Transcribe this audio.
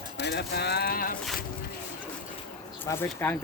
ไปแล้วครับ มาไปกลาง